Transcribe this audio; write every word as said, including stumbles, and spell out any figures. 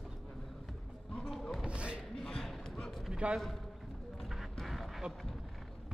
Mikael. Op.